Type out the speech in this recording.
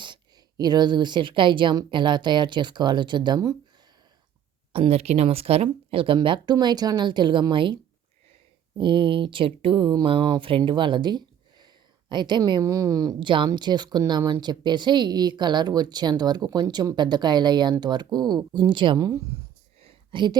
ఈరోజు ఉసిరికాయ జామ్ ఎలా తయారు చేసుకోవాలో చూద్దాము. అందరికీ నమస్కారం. Welcome back to my channel Telugu అమ్మాయి. ఈ చెట్టు మా ఫ్రెండ్ వాళ్ళది. అయితే మేము జామ్ చేసుకుందామని చెప్పేసి ఈ కలర్ వచ్చేంత వరకు, కొంచెం పెద్ద కాయలు అయ్యేంత వరకు ఉంచాము. అయితే.